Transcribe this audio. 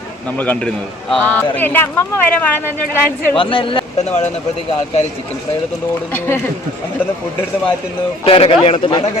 നമ്മൾ കണ്ടിരുന്നത്. എന്റെ അമ്മമ്മ വരെ മഴ നനഞ്ഞോണ്ട് ഡാൻസ്. വന്ന എല്ലാം പെട്ടെന്ന് മഴ വന്നപ്പോഴത്തേക്ക് ആൾക്കാർ ചിക്കൻ ഫ്രൈ എടുത്തോണ്ട് ഓടുന്നു, പെട്ടെന്ന് ഫുഡ് എടുത്ത് മാറ്റുന്നു. കല്യാണത്തിന്.